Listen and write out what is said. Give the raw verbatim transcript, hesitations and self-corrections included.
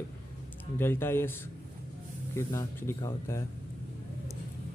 Delta S के नाम से लिखा होता है।